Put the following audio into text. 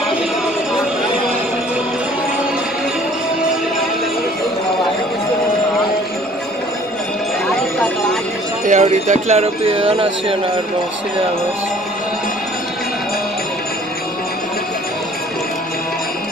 Y ahorita, claro, pide donación. A ver, vamos si le damos.